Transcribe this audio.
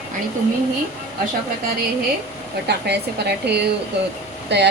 आणि तुम्हीही अशा प्रकारे हे टाकळ्याचे पराठे तयार.